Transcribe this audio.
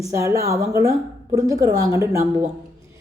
இன்ஷா அல்லாஹ் அவங்களும் புரிந்துக்கிறவாங்கன்னு நம்புவோம்.